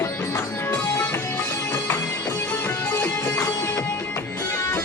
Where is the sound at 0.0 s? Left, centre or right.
Left.